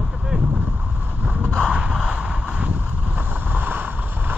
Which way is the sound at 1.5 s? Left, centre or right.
Centre.